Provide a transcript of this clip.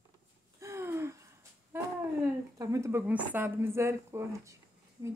Ai, ai, tá muito bagunçado, misericórdia.